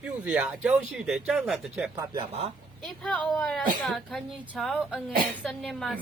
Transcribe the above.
ပြုစရာအကြောင်းရှိတယ်။ကျမ်းစာတစ်ချက်ဖတ်ပြပါ။ ဧဖက်ဩဝါဒစာအခန်းကြီး6အငယ်7မှ။